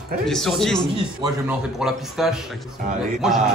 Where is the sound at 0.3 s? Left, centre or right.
Centre.